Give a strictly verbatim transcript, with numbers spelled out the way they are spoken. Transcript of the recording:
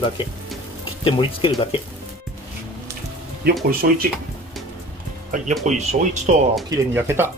だけ。切って盛り付けるだけ。よっこいしょいち。はい、よっこいしょいちと綺麗に焼けた。